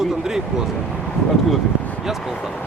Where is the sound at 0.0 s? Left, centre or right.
Centre.